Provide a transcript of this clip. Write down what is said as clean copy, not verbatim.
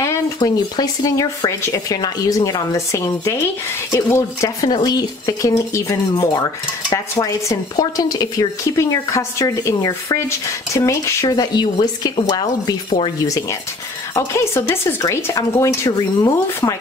And when you place it in your fridge, if you're not using it on the same day, it will definitely thicken even more. That's why it's important if you're keeping your custard in your fridge to make sure that you whisk it well before using it. Okay, so this is great. I'm going to remove my